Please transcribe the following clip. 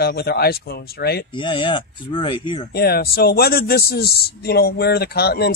with our eyes closed, right? Yeah, because we're right here. Yeah, so whether this is, you know, where the continents